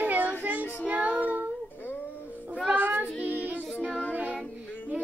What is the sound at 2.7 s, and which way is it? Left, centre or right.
Child singing, right.